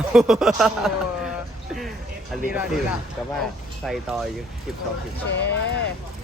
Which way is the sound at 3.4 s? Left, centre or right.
Centre.